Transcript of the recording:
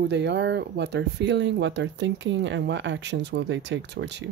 Who they are, what they're feeling, what they're thinking, and what actions will they take towards you.